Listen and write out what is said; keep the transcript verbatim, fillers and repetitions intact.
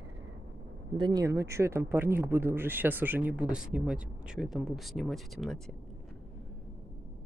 Да не, ну чё я там парник буду уже, сейчас уже не буду снимать. Чё я там буду снимать в темноте?